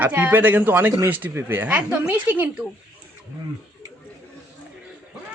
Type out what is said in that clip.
আর পিঁপেটা কিন্তু অনেক মিষ্টি পিঁপে, হ্যাঁ। একদম মিষ্টি কিন্তু।